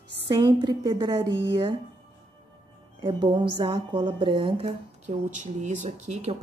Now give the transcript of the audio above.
Sempre pedraria, é bom usar a cola branca que eu utilizo aqui, que eu